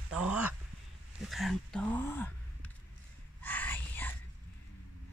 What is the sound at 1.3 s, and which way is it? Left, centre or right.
Speech, centre.